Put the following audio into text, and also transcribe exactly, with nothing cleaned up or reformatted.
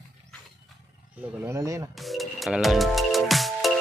Lo kalau lena. Kalau.